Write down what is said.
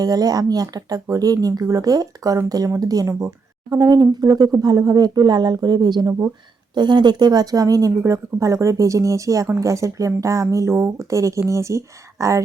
গেলে আমি একটা একটা করে নিমকিগুলোকে গরম তেলের মধ্যে দিয়ে নেবো। এখন আমি নিমকিগুলোকে খুব ভালোভাবে একটু লাল লাল করে ভেজে নেবো। তো এখানে দেখতেই পাচ্ছ আমি নিমকিগুলোকে খুব ভালো করে ভেজে নিয়েছি। এখন গ্যাসের ফ্লেমটা আমি লোতে রেখে নিয়েছি। আর